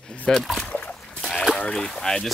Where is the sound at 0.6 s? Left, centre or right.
Left.